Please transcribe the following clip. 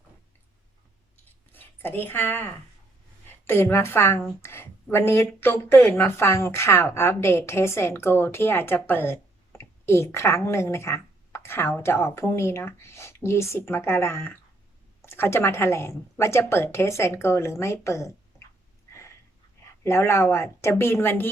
สวัสดีค่ะ ตื่นมาฟัง วันนี้ตุ๊กตื่นมาฟังข่าวอัปเดต Test and Go ที่อาจจะเปิดอีกครั้งหนึ่งนะคะ ข่าวจะออกพรุ่งนี้เนาะ 20 มกราเขาจะมาแถลงว่าจะเปิด Test and Go หรือไม่เปิด แล้วเราอ่ะจะบินวันที่